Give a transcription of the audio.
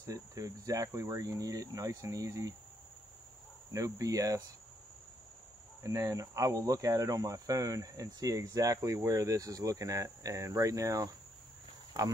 It to exactly where you need it, nice and easy, no BS. And then I will look at it on my phone and see exactly where this is looking at. And right now, I'm